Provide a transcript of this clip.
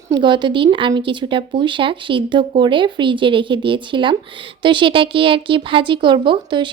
গতদিন আমি কিছুটা পুঁই শাক সিদ্ধ করে ফ্রিজে রেখে দিয়েছিলাম, তো সেটাকে আর কি ভাজি করব। তো।